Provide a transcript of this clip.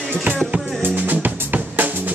Get away.